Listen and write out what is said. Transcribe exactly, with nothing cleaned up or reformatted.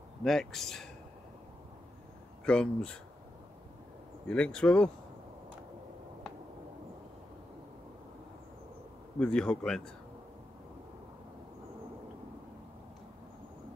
Next comes your link swivel with your hook length.